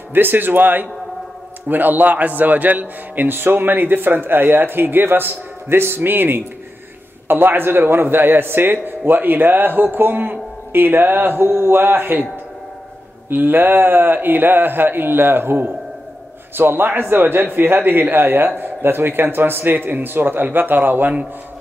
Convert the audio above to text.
This is why when Allah Azza wa Jal in so many different ayat, He gave us this meaning. Allah Azza wa Jal, one of the ayat said, وَإِلَهُكُمْ إِلَهُ وَاحِدٌ لَا إِلَهَ إِلَّا هُ. So Allah Azza wa Jal في هذه الآية that we can translate in Surah Al-Baqarah.